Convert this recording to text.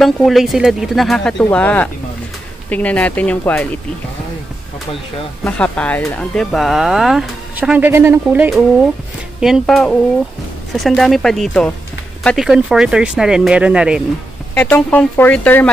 Ibang kulay sila dito, nakakatuwa. Tingnan natin yung quality. Ay, kapal siya. Makapal, ah, 'di ba? Tsaka ang gaganda ng kulay, oh. Yan pa, oh. Sasandami pa dito. Pati comforters na rin, meron na rin. Etong comforter,